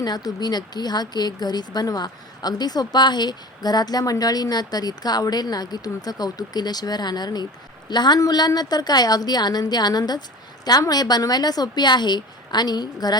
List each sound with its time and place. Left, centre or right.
0.0 s speech: left